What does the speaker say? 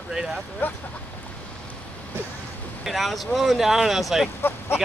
Right after. And I was rolling down and I was like, you